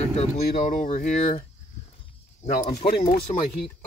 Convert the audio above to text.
Our bleedout over here. Now I'm putting most of my heat